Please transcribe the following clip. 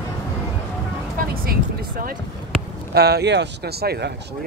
Funny seeing from this side. Yeah, I was just going to say that actually.